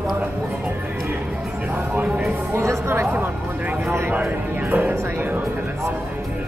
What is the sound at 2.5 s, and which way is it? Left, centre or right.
Speech, right.